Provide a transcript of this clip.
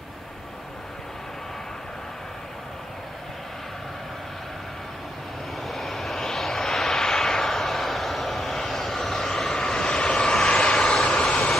(no speech)